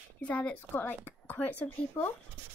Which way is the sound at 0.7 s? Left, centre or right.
Left.